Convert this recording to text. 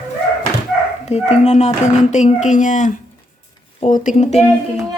Titingnan natin yung tingki niya. Putik na tingki.